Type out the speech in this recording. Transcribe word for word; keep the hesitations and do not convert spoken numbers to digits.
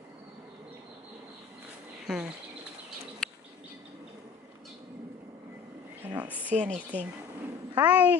Hmm. I don't see anything. Hi.